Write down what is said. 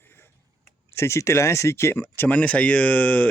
Saya ceritalah sedikit macam mana saya.